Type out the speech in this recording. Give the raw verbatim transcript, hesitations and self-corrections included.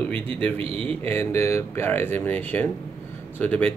We did the V E and the P R examination. So the